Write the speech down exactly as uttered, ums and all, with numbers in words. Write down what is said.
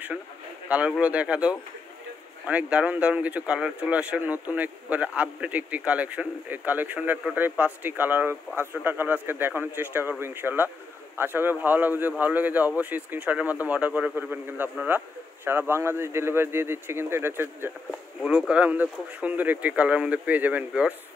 কালারগুলো দেখা দাও, অনেক দারুণ দারুণ কিছু কালার চলে আসে, নতুন একবার আপডেট একটি কালেকশন। এই কালেকশনটা টোটালি পাঁচটি কালার, পাঁচটা কালার আজকে দেখানোর চেষ্টা করবো ইনশাল্লাহ। আশা করি ভালো লাগবে, যদি ভালো লেগে যায় অবশ্যই স্ক্রিনশটের মাধ্যমে অর্ডার করে ফেলবেন। কিন্তু আপনারা সারা বাংলাদেশ ডেলিভারি দিয়ে দিচ্ছি। কিন্তু এটা হচ্ছে ব্লু কালারের মধ্যে খুব সুন্দর একটি কালারের মধ্যে পেয়ে যাবেন ভিউয়ার্স।